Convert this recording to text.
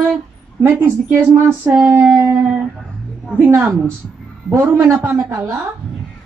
Με τις δικές μας δυνάμεις. Μπορούμε να πάμε καλά.